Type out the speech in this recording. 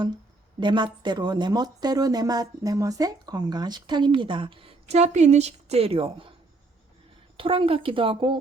내 맛대로 내 멋대로 내 맛 내 멋의 건강한 식탁입니다. 제 앞에 있는 식재료 토란 같기도 하고.